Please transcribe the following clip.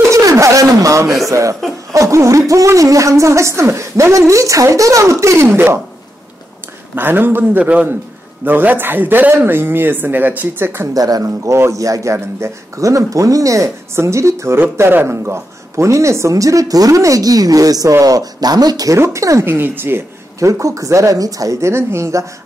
되기를 바라는 마음이었어요. 그 우리 부모님이 항상 하시던 말, 내가 네 잘 되라고 때린대. 많은 분들은 너가 잘 되라는 의미에서 내가 질책한다라는 거 이야기하는데, 그거는 본인의 성질이 더럽다라는 거, 본인의 성질을 드러내기 위해서 남을 괴롭히는 행위지 결코 그 사람이 잘 되는 행위가